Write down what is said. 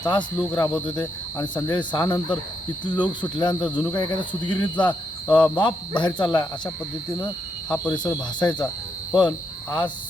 तास लोक राबत होते आणि संध्याकाळी 6 नंतर इथले लोक सुटल्यानंतर जणू काय एखाद्या सुतगिरणीतला माप बाहेर चालला आहे अशा पद्धतीनं हा परिसर भासायचा. पण आज